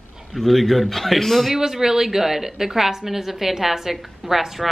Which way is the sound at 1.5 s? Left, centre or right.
Centre.